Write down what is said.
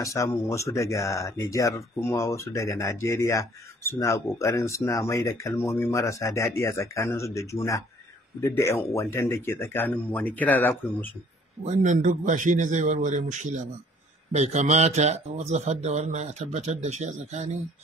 Samun wasu daga Nijar kuma wasu daga Najeriya suna ƙoƙarin suna mai da kalmomi marasa daɗi a tsakaninsu da juna, duk da 'yan uwantan da ke tsakaninmu. Wani kira za ku yi musu? Wannan duk ba shi ne zai warware mushkila ba. Bai kamata a wazzafar da wannan a tabbatar da shi a tsakanin.